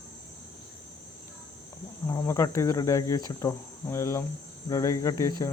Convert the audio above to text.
നമ്മൾ കട്ട് ചെയ്ത് റെഡിയാക്കി വെച്ചിട്ടോ. നമ്മളെല്ലാം റെഡിയാക്കി കട്ട് ചെയ്ത് വെച്ചു.